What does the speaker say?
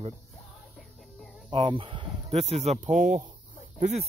This is a pole. This is